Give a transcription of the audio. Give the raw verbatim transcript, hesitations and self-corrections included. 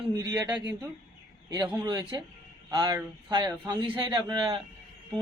মিডিয়াটা কিন্তু এরকম রয়েছে। আর ফাঙ্গিসাইড আপনারা।